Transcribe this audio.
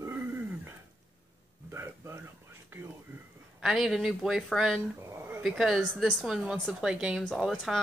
Batman, I must kill you. I need a new boyfriend because this one wants to play games all the time.